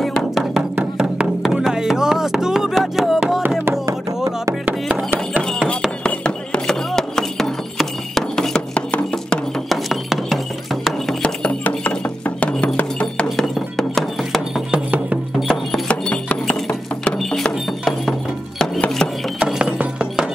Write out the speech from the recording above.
कुनै वस्तु भेट्यो भने म ढोल पिट्दिन।